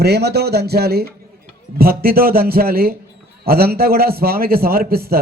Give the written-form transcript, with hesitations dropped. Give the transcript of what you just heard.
ప్రేమతో దంచాలి, భక్తితో దంచాలి, అదంతా కూడా స్వామికి సమర్పిస్తారు.